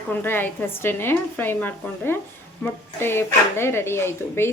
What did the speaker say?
ಮಾಡಿಕೊಂಡ್ರೆ ಆಯಿತು ಅಷ್ಟೇ. ಫ್ರೈ ಮಾಡಿಕೊಂಡ್ರೆ ಮೊಟ್ಟೆ ಪಲ್ಯ ರೆಡಿ ಆಯಿತು.